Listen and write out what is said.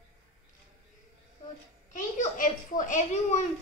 So thank you for everyone.